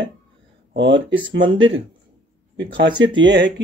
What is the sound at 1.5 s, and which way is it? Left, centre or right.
Speech, right.